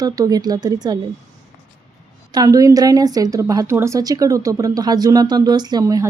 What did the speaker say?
तो घेतला तरी चालेल. तांदूळ इंद्रायणी असेल तर भात थोडासा चिकट होतो, परंतु हा जुना तांदूळ असल्यामुळे हा.